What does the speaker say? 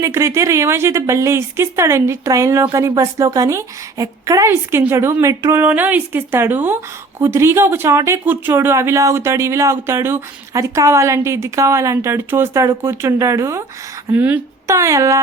దగ్గర అయితే రేవాంశ్ అయితే భలే ఇసుకిస్తాడండి. ట్రైన్లో కానీ బస్లో కానీ ఎక్కడా విసిగించడు, మెట్రోలోనే విసిగిస్తాడు. కుదిరిగా ఒక చోటే కూర్చోడు, అవి లాగుతాడు ఇవి లాగుతాడు, అది కావాలంటే ఇది కావాలంటాడు, చూస్తాడు కూర్చుంటాడు. అంతా ఎలా.